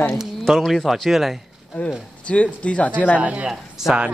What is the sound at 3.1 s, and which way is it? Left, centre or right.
Speech, right.